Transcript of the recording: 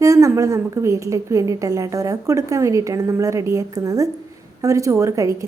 ഇത് നമ്മൾ നമുക്ക് വീട്ടിലേക്ക് വേണ്ടിയിട്ടല്ല കേട്ടോ, ഒരാൾക്ക് കൊടുക്കാൻ വേണ്ടിയിട്ടാണ് നമ്മൾ റെഡിയാക്കുന്നത്. അവർ ചോറ് കഴിക്കും.